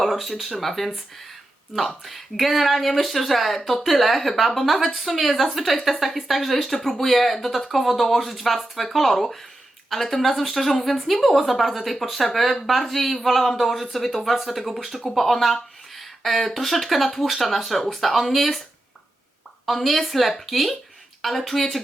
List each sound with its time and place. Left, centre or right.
0.0 s a woman's voice: centre
15.0 s a woman's voice: centre
19.6 s a woman's voice: centre